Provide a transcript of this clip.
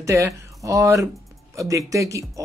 हैं और अब देखते हैं कि।